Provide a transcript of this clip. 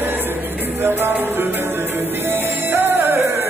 Hey!